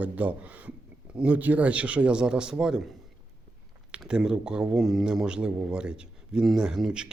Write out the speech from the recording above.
Да. Ну, ті речі, що я зараз варю, тим рукавом неможливо варити. Він не гнучкий.